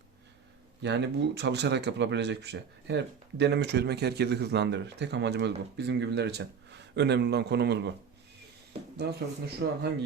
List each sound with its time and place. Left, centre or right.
0.8 s speech: right
9.0 s speech: right